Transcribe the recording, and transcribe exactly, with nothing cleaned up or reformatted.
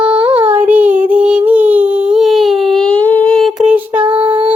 വാരിധി നീയേ കൃഷ്ണ.